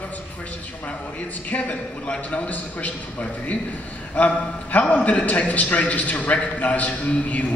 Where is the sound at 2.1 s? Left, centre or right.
Left.